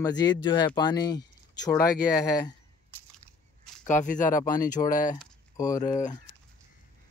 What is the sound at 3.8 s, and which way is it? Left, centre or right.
Speech, left.